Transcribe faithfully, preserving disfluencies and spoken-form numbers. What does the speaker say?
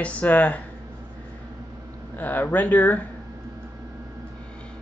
Nice uh, uh, render.